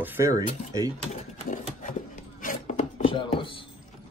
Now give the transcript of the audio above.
Fairy, 8. Shadowless.